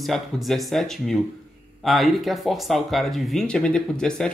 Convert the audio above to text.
Por 17 mil. Aí ele quer forçar o cara de 20 a vender por 17.